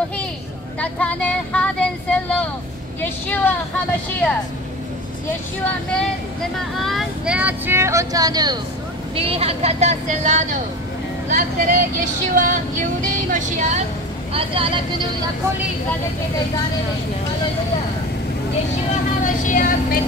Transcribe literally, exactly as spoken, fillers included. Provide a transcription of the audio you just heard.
אלוהים נתן את הבן שלו, ישוע המשיח. ישוע מת למען להציל אותנו מהחטא שלנו. לכן ישוע יהודי משיח, אז אנחנו יכולים ללכת לגן עדן. הללויה. ישוע המשיח.